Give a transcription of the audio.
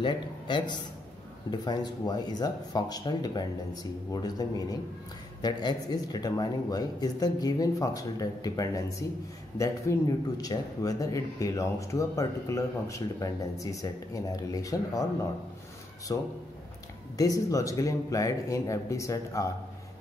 Let X defines Y is a functional dependency. What is the meaning? That X is determining Y is the given functional dependency that we need to check whether it belongs to a particular functional dependency set in a relation or not. So this is logically implied in FD set R.